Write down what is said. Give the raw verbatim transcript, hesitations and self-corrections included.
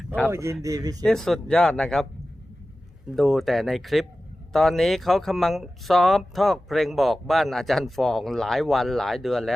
ครับ โอ้ยินดีพิเศษ นี่สุดยอดนะครับ ดูแต่ในคลิป ตอนนี้เขากำลังซ้อมทอกเพลงบอกบ้านอาจารย์ฟองหลายวันหลายเดือนแล้ว